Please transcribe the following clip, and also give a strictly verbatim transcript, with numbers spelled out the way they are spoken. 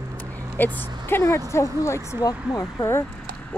It's kind of hard to tell who likes to walk more, her.